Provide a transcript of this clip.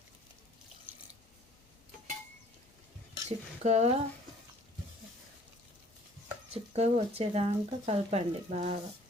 చిక్కగా చిక్కగా వచ్చేదాకా కలపండి బాగా.